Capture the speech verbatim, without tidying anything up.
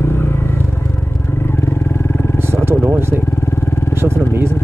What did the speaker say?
It's, I don't know, it's like something amazing.